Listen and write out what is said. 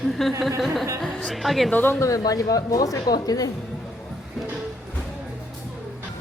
하긴 너 정도면 많이 먹었을 것 같긴 해.